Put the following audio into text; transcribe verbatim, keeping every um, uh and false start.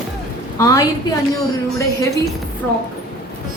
ആയിരത്തി അഞ്ഞൂറ് രൂപയുടെ ഹെവി ഫ്രോക്ക്.